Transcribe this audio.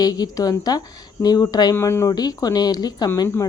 ಹೇಗಿತ್ತು ಅಂತ ನೀವು ಟ್ರೈ ಮಾಡಿ ನೋಡಿ, ಕೊನೆಯಲ್ಲಿ ಕಮೆಂಟ್ ಮಾಡಿ.